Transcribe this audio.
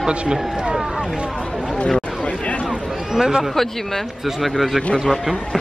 Chodźmy. My chyba wchodzimy. Chcesz nagrać, jak nas łapią?